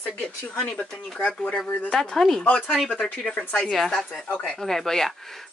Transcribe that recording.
Said get two honey, but then you grabbed whatever this one. That's honey. Oh, it's honey, but they're two different sizes. Yeah. That's it. Okay. Okay, but yeah.